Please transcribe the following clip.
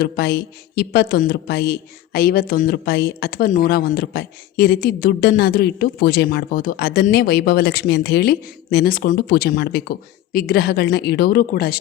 ರೂಪಾಯಿ, 21 ರೂಪಾಯಿ, 51 ರೂಪಾಯಿ ಅಥವಾ 101 ರೂಪಾಯಿ ಈ ರೀತಿ ದುಡ್ಡನ್ನಾದರೂ ಇಟ್ಟು ಪೂಜೆ ಮಾಡ್ಬೋದು. ಅದನ್ನೇ ವೈಭವಲಕ್ಷ್ಮಿ ಅಂತ ಹೇಳಿ ನೆನೆಸ್ಕೊಂಡು ಪೂಜೆ ಮಾಡಬೇಕು. ವಿಗ್ರಹಗಳನ್ನ ಇಡೋರು ಕೂಡ ಅಷ್ಟೇ.